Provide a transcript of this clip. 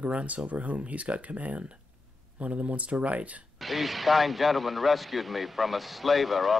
Grunts over whom he's got command. One of them wants to write. These kind gentlemen rescued me from a slaver off.